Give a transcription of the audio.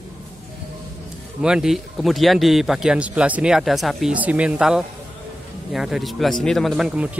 Kemudian di bagian sebelah sini ada sapi simental yang ada di sebelah sini teman-teman.